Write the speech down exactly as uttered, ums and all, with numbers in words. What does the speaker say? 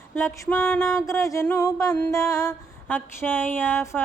ಲಕ್ಷ್ಮಣಾಗ್ರಜನು ಬಂದ ಅಕ್ಷಯ.